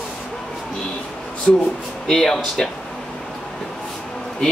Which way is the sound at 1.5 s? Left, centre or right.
Centre.